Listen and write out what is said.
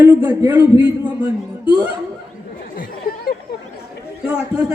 પેલું ગધેડું ફ્રીજમાં બંધ હતું. ચોથો.